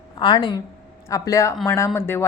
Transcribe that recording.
आणि आपल्या मनामध्ये.